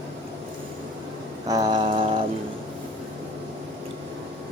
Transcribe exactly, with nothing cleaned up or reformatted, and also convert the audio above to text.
Um,